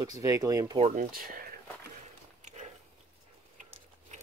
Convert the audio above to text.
Looks vaguely important.